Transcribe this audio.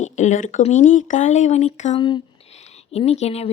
எல்லோருக்கும் இனிய காலை வணக்கம். இன்றைக்கி என்ன?